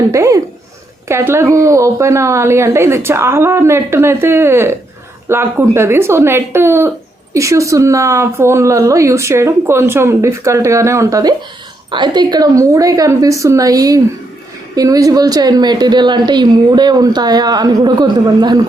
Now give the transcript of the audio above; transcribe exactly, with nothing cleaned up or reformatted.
అంటే catalogue open అవ్వాలి అంటే ఇది చాలా నెట్నైతే లాక్కుంటుంది. So net issues ఉన్న ఫోన్లలో యూస్ చేయడం కొంచెం డిఫికల్ట్గానే ఉంటుంది. అయితే ఇక్కడ మూడే కనిపిస్తున్నాయి. Invisible chain material అంటే ఈ మూడే ఉంటాయా అని కూడా కొంతమంది అనుకుంటారు.